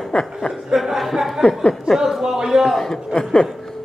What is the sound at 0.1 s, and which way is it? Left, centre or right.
Speech, centre.